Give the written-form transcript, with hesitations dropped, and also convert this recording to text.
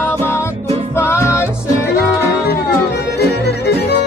Tus falsedades.